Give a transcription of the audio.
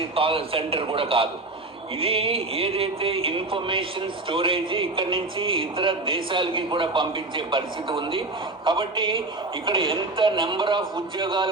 Centre కూడా కాదు. ఇది ఏదైతే ఇన్ఫర్మేషన్ స్టోరేజ్ ఇక్కడ నుంచి ఇతర దేశాలకి కూడా పంపించే పరిస్థితి ఉంది. కాబట్టి ఇక్కడ ఎంత నెంబర్ ఆఫ్ ఉద్యోగాలు.